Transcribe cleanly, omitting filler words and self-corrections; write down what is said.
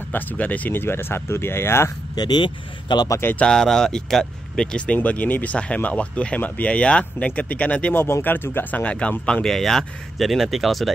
Atas juga di sini juga ada satu dia ya. Jadi kalau pakai cara ikat bekisting begini bisa hemat waktu, hemat biaya, dan ketika nanti mau bongkar juga sangat gampang dia ya. Jadi nanti kalau sudah